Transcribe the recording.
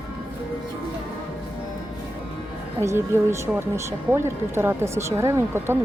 Є білий і чорний ще колір, 1500 гривень, котон.